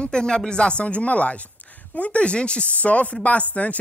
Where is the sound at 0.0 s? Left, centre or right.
Centre.